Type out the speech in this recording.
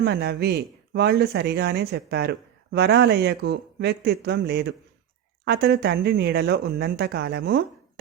నవ్వి, వాళ్ళు సరిగానే చెప్పారు. వరాలయ్యకు వ్యక్తిత్వం లేదు. అతను తండ్రి నీడలో ఉన్నంతకాలము.